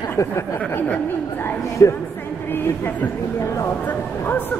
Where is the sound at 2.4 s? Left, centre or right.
Left.